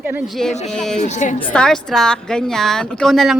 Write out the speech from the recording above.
Ka ng GMA, Starstruck, ganyan. Ikaw na lang.